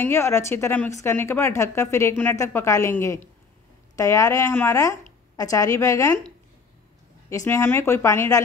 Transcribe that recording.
और अच्छी तरह मिक्स करने के बाद ढककर फिर 1 मिनट तक पका लेंगे। तैयार है हमारा अचारी बैगन। इसमें हमें कोई पानी डालने।